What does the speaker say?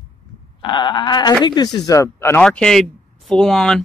I think this is an arcade full-on.